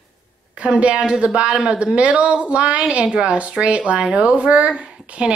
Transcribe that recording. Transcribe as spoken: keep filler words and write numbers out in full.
Come down to the bottom of the middle line and draw a straight line over. Connect.